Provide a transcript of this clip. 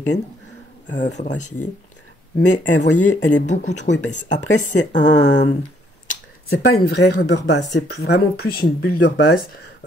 Again. Faudra essayer. Mais vous voyez, elle est beaucoup trop épaisse. Après, c'est pas une vraie rubber base, c'est vraiment plus une builder base.